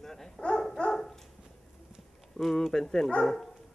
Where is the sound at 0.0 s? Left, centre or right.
Centre.